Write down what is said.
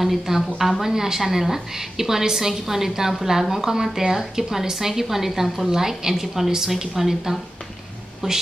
Le tan pou abòne a chanèl la, ki pran le swen, ki pran le tan pou lage yon kòmantè, ki pran le swen, ki pran le tan pou like, and ki pran le swen, ki pran le tan.